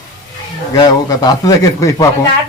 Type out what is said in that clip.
గా ఒక తాత దగ్గరికి పోయి పాపం.